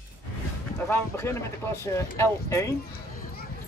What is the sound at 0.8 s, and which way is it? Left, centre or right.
Speech, centre.